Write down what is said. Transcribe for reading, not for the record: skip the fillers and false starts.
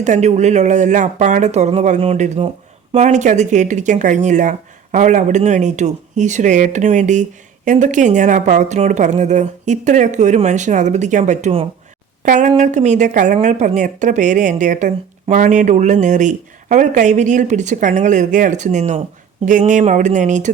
തന്റെ ഉള്ളിലുള്ളതെല്ലാം അപ്പാടെ തുറന്നു പറഞ്ഞുകൊണ്ടിരുന്നു. വാണിക്ക് അത് കേട്ടിരിക്കാൻ കഴിഞ്ഞില്ല. അവൾ അവിടുന്ന് എണീറ്റു. ഈശ്വര, ഏട്ടനു വേണ്ടി എന്തൊക്കെയാണ് ഞാൻ ആ പാവത്തിനോട് പറഞ്ഞത്? ഇത്രയൊക്കെ ഒരു മനുഷ്യന് അധപതിക്കാൻ പറ്റുമോ? കള്ളങ്ങൾക്ക് മീതെ കള്ളങ്ങൾ പറഞ്ഞ എത്ര പേരെ എന്റെ ഏട്ടൻ. വാണിയുടെ ഉള്ളിൽ നേറി. അവൾ കൈവരിയിൽ പിടിച്ച് കണ്ണുകൾ ഇറുകെ അടച്ചു നിന്നു. ഗംഗയും അവിടുന്ന് എണീറ്റ്.